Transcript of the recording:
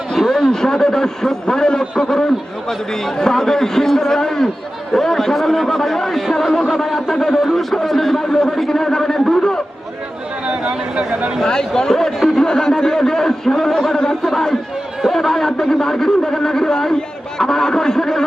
সেই সাথে দর্শক ভাই লক্ষ্য করুন, নৌকা দুটি বাঘের সিংহ লড়াই। এ সাদা নৌকা ভাই, ওই সাদা নৌকা ভাই, আপনাকে অনুরোধ করে যদি ভাই নৌকাটি কিনে যাবেন দ্রুত। এ তৃতীয় ঘন্টা দিয়ে যে শ্যালো নৌকাটা যাচ্ছে ভাই, এ ভাই আপনি কি মার্কেটিং দেখেন নাকি ভাই? আমার আকর্ষণীয়।